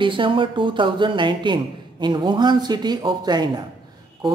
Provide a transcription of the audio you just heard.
December 2019 in Wuhan city of China.